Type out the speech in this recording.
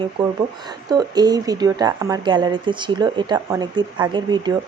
করব। তো এই ভিডিওটা আমার গ্যালারিতে ছিল, এটা অনেকদিন আগের ভিডিও।